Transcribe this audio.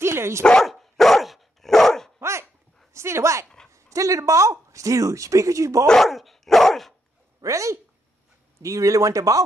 Steeler, you what? Steeler what? Steeler the ball? Steeler, Pikachu's ball? Really? Do you really want the ball?